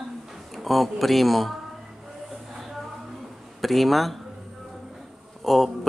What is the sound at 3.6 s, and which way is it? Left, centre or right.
Speech, centre.